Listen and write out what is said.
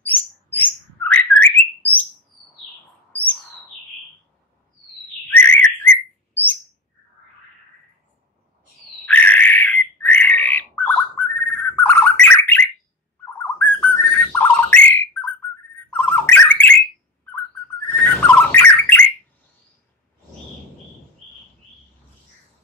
(no speech)